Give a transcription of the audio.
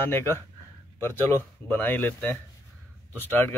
बनाने का, पर चलो बना ही लेते हैं। तो स्टार्ट।